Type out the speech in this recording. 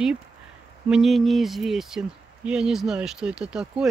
Гриб мне неизвестен. Я не знаю, что это такое.